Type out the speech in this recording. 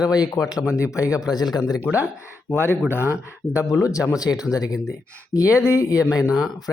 20 కోట్ల మంది పైగా ప్రజలకు అందరికీ కూడా వారికి కూడా డబ్బులు జమ చేయటం జరిగింది. ఏది ఏమైనా.